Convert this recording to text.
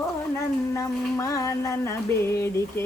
ನನ್ನಮ್ಮ ನನ್ನ ಬೇಡಿಕೆ.